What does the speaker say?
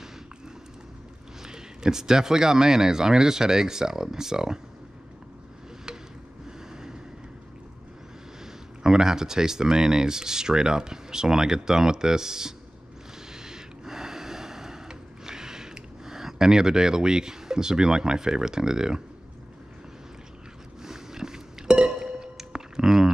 It's definitely got mayonnaise. I mean, I just had egg salad, so I'm gonna have to taste the mayonnaise straight up. So when I get done with this, any other day of the week, this would be like my favorite thing to do.